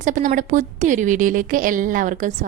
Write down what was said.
അപ്പം നമ്മുടെ പുതിയൊരു വീഡിയോയിലേക്ക് എല്ലാവർക്കും.